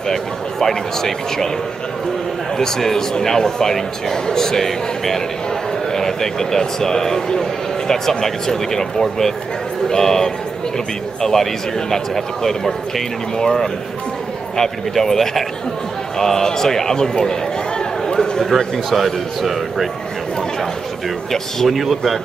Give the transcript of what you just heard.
Fact that we're fighting to save each other. This is, now we're fighting to save humanity. And I think that that's something I can certainly get on board with. It'll be a lot easier not to have to play the Mark of Cain anymore. I'm happy to be done with that. So yeah, I'm looking forward to that. The directing side is a great, fun challenge to do. Yes. When you look back